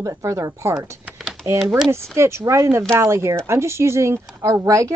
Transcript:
Bit further apart. And we're going to stitch right in the valley here. I'm just using a regular